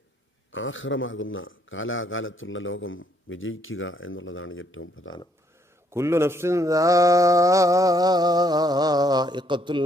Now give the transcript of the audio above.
ആഖിറമാകുന്ന കാലാകാലത്തുള്ള ലോകം വിജയിക്കുക എന്നുള്ളതാണ് ഏറ്റവും പ്രധാനം. കുല്ലു നഫ്സിൻ ദാഇഖത്തുൽ.